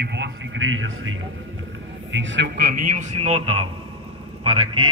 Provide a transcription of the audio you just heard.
Vossa Igreja, Senhor, em seu caminho sinodal, para que